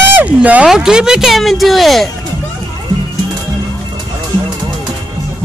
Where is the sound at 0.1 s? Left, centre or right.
Centre.